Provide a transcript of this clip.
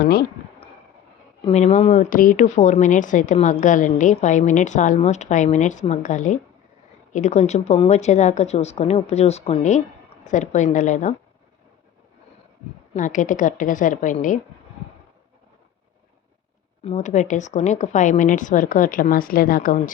Minimum 3 to 4 minutes అయితే మగ్గాలండి. 5 minutes, almost 5 minutes మగ్గాలి. ఇది కొంచెం పొంగు వచ్చేదాకా చూసుకొని ఉప్పు చూసుకోండి సరిపోయిందో లేదో. నాకైతే కరెక్ట్గా సరిపోయింది. మూత పెట్టేసుకొని ఒక 5 మినిట్స్ వరకు అట్లా మసలేదాకా ఉంచి.